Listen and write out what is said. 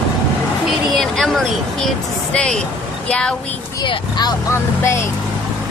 Katie and Emily here to stay. Yeah, we here out on the bay.